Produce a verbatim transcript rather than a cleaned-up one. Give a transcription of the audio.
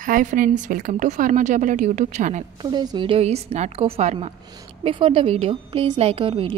Hi friends, welcome to Pharma Job Alert YouTube channel. Today's video is Natco Pharma. Before the video, please like our video.